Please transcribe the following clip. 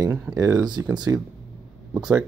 Is you can see, looks like